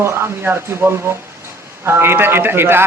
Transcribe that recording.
আমি আর কি বলবো, এটা।